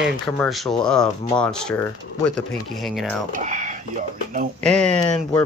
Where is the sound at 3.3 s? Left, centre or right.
Right.